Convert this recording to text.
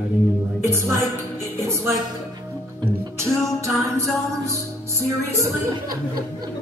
It's like two time zones? Seriously?